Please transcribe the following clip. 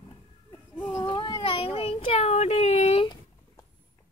Bố ơi, lấy mình trâu đi.